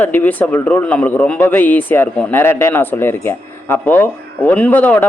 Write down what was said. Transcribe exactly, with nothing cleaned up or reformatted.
Divisible rule நம்மளுக்கு ரொம்பவே ஈஸியாக இருக்கும். நிறைய டைம் நான் சொல்லியிருக்கேன். அப்போது ஒன்பதோட.